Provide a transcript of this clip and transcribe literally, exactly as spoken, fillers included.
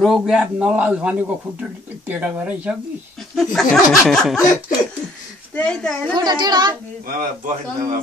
रोग व्याध नलाओस् भनेको खुट्टो टेढा गरेर। त्यही त होइन। खुट्टा टेढा। बस्ने।